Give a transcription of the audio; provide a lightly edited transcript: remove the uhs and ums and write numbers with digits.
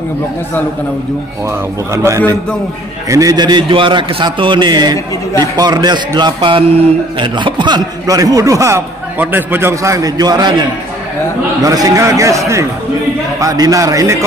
Ngebloknya selalu kena ujung. Wah, bukan main nih. Untung. Ini jadi juara ke-1 nih di Pordes 8 2002 Pordes Bojongsoang nih juaranya. Ya. Juara single guys nih. Pak Dinar. Ini.